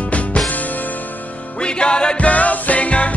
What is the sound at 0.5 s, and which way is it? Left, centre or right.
Music, left.